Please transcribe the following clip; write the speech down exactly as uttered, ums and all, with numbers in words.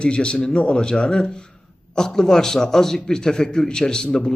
Neticesinin ne olacağını aklı varsa azıcık bir tefekkür içerisinde bulunur.